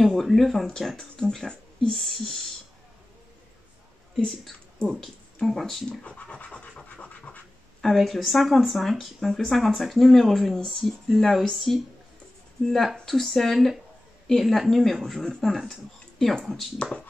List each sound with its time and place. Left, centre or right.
0.0 s speech: centre
0.9 s speech: left
1.5 s a sound: left
2.0 s speech: centre
5.5 s speech: centre
6.0 s scratch: left
7.8 s speech: centre
16.7 s speech: left